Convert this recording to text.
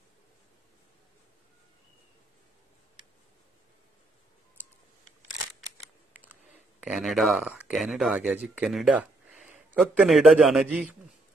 Canada, Canada आ गया जी, Canada. और Canada जाना जी।